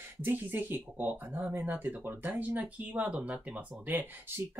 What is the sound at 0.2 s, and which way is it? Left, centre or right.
Speech, right.